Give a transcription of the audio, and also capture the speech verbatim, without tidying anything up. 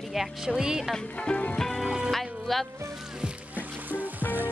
Actually, um, I love.